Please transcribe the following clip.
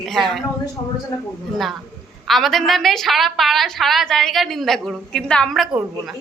হ্যাঁ। আমরা ওদের সমালোচনা করবো না, আমাদের নামে সারা পাড়া সারা জায়গা নিন্দা করুক, কিন্তু আমরা করব না।